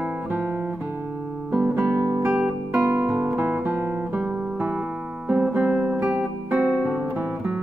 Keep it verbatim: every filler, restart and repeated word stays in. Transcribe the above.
(no speech)